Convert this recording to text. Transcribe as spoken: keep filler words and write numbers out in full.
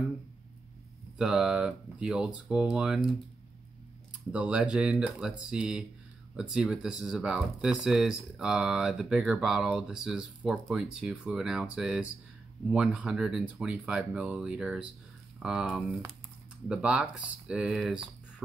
The, the old school one, the Legend. Let's see. Let's see what this is about. This is uh, the bigger bottle. This is four point two fluid ounces, one hundred twenty-five milliliters. Um, the box is